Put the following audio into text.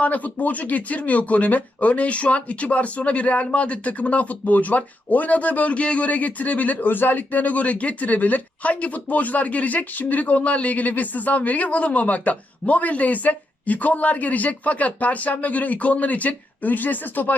Tane futbolcu getirmiyor Konami. Örneğin şu an iki Barcelona, bir Real Madrid takımından futbolcu var. Oynadığı bölgeye göre getirebilir. Özelliklerine göre getirebilir. Hangi futbolcular gelecek? Şimdilik onlarla ilgili bir sızan bilgi bulunmamakta. Mobilde ise ikonlar gelecek fakat Perşembe günü ikonlar için ücretsiz top.